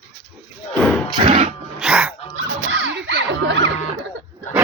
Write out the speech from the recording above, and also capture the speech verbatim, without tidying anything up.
Ha.